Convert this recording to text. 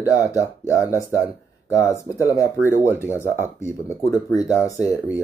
Daughter, you understand? Because I tell them I pray the whole thing as a act, people. I could pray it and say it real.